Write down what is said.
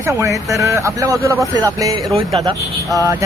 त्याच्यामुळे तर आपल्या बाजूला बसलेत आपले रोहित दादा.